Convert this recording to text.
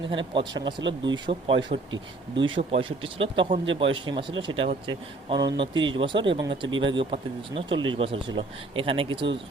এখানে পদ সংখ্যা ছিল 265, 265 ছিল। তখন যে বয়সসীমা ছিল সেটা হচ্ছে অনন্য 30 বছর এবং হচ্ছে বিভাগীয় প্রার্থীদের জন্য 40 বছর ছিল। এখানে কিছু